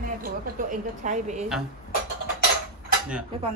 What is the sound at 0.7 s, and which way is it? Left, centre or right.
Speech, right.